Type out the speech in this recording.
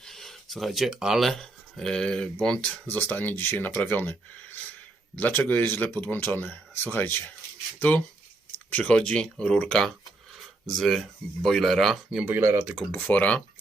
Słuchajcie, ale błąd zostanie dzisiaj naprawiony. Dlaczego jest źle podłączony? Słuchajcie, tu przychodzi rurka z boilera, nie boilera, tylko bufora.